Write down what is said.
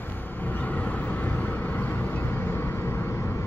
(no speech)